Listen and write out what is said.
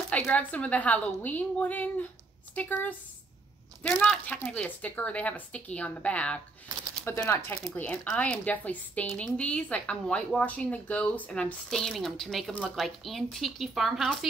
I grabbed some of the Halloween wooden stickers. They're not technically a sticker. They have a sticky on the back, but they're not technically. And I am definitely staining these. Like, I'm whitewashing the ghosts and I'm staining them to make them look like antique-y farmhousey.